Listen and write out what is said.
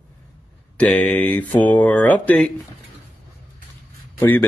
Day 4 update. What have you been?